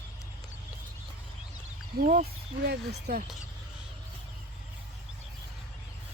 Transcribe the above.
ও পুরো এক বস্তা।